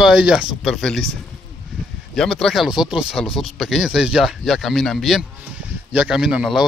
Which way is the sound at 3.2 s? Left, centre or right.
Centre.